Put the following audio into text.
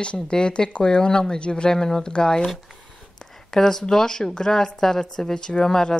Dete koje je ona u međuvremenu odgajila. Kada su došli u grad, starac se već veoma